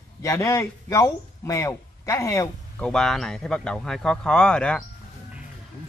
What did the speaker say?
Và D. Gấu, mèo, cá heo. Câu 3 này thấy bắt đầu hơi khó khó rồi đó.